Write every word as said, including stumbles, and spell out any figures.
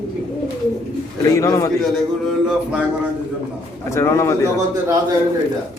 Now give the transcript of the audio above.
এটা কি নর না মাদি? এগুলো হলো ফ্লাই করার জন্য। আচ্ছা, নর না মাদি? জগতের রাজা হলো এটা।